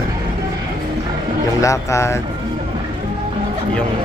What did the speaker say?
Yung lakad, yung